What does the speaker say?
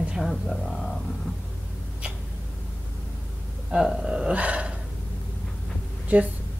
In terms of just